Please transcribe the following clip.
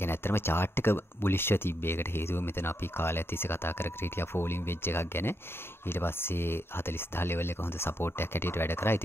කියන්නේ ඇත්තටම චාට් එක බුලිෂ්ව තිබ්බේ. ඒකට හේතුව මෙතන අපි කාලයක් තිස්සේ කතා කර කර හිටියා ෆෝලින් වෙජ් එකක් ගැන. ඊට පස්සේ 40,000 ලෙවල් එක හොඳ සපෝට් එකක් හැටියට වැඩ කරා.